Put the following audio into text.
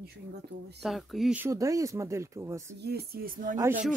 Ничего не готово. Так, и еще, да, есть модельки у вас? Есть, но они А еще.